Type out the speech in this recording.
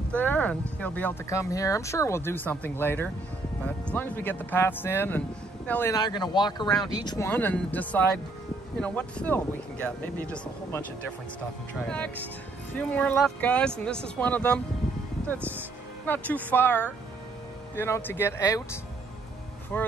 There, and he'll be able to come here. I'm sure we'll do something later, but as long as we get the paths in, and Nellie and I are going to walk around each one and decide, you know, what fill we can get. Maybe just a whole bunch of different stuff and try it. Next, a few more left, guys, and this is one of them that's not too far, you know, to get out for.